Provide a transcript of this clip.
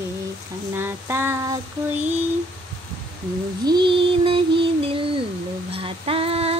का नाता कोई, यूं ही नहीं दिल लुभाता।